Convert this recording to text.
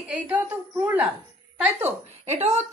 এইটাও তো প্লুরাল, তাই তো? এটাও।